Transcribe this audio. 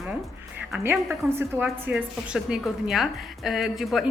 A miałam taką sytuację z poprzedniego dnia, gdzie była